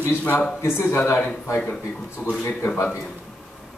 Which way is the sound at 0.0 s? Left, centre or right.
Left.